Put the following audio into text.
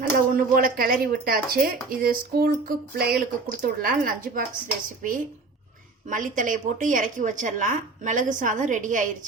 நல்லா ஒன்று போல் கிளறி விட்டாச்சு. இது ஸ்கூலுக்கு பிள்ளைகளுக்கு கொடுத்து விடலாம். Lunch box recipe. மல்லித்தழையை போட்டு இறக்கி வச்சிடலாம். மிளகு சாதம் ரெடி ஆயிடுச்சு.